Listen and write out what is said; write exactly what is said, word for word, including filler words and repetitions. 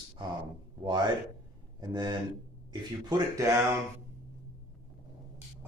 um, wide. And then if you put it down